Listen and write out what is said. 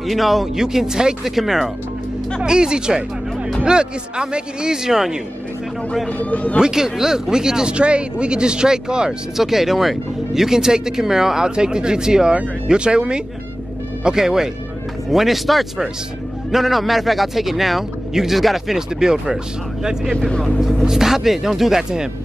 You know, you can take the Camaro. Easy trade. Look, I'll make it easier on you. We could just trade. We could just trade cars. It's okay, don't worry. You can take the Camaro, I'll take the GTR. You'll trade with me? Okay, wait. When it starts first. No, no, no. Matter of fact, I'll take it now. You just got to finish the build first. That's if it runs. Stop it. Don't do that to him.